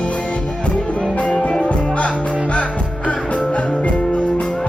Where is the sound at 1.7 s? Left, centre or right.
Left.